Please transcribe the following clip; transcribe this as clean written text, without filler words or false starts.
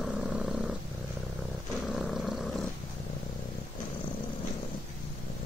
(no speech)